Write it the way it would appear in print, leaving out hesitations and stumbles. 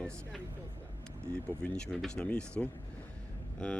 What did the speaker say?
I powinniśmy być na miejscu.